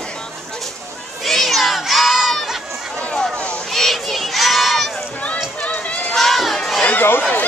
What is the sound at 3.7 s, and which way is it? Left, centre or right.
Crowd, centre.